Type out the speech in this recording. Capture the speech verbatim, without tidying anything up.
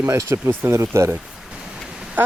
Ma jeszcze plus ten routerek.